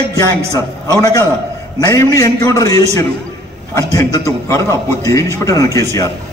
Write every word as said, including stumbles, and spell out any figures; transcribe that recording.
Gangster, అవునా కదా? నయీంని encounter చేసారు అంటే ఎంత తొక్కారు. అబ్బో, దేని పెట్టారు కేసీఆర్.